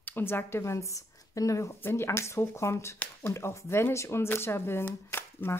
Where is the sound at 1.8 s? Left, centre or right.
Left.